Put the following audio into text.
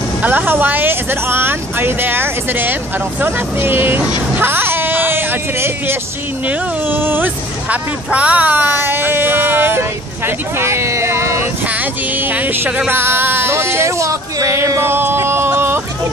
Hello, Hawaii. Is it on? Are you there? Is it in? I don't feel nothing. Hi! On today's BSG News. Happy Pride! Candy kids. Candy, Sugar Rush, No jaywalking. Rainbow.